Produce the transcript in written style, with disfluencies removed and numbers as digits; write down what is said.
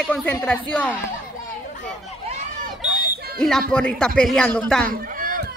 Concentración. Y la porrita peleando están.